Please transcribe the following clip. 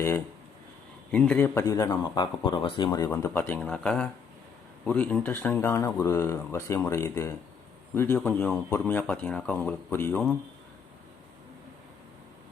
இன்றைய பதிவில் நம்ம பார்க்க போகிற வசியமுறை வந்து பார்த்திங்கனாக்கா ஒரு இன்ட்ரெஸ்டிங்கான ஒரு வசியமுறை இது. வீடியோ கொஞ்சம் பொறுமையாக பார்த்தீங்கன்னாக்கா உங்களுக்கு புரியும்.